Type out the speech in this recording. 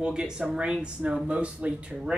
We'll get some rain, snow, mostly to rain.